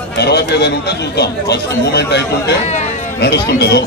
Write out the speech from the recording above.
తర్వాత ఏదైనా ఉంటే చూద్దాం. ఫస్ట్ మూమెంట్ అవుతుంటే నడుస్తుంటది.